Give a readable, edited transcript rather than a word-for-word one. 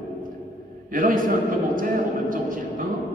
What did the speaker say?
Et alors il fait un commentaire en même temps qu'il peint.